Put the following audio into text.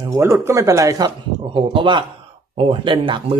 หัวหลุดก็ไม่เป็นไรครับโอ้โหเพราะว่าโอ้เล่นหนักมือ